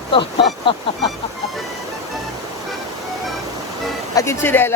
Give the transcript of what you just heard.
At yung tsinela.